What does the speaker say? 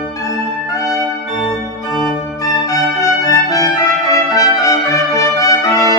(no speech)